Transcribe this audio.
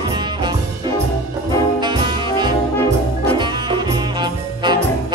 (no speech)